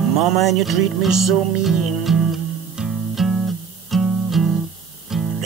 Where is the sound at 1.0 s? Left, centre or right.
Centre.